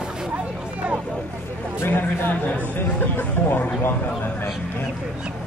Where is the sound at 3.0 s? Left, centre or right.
Left.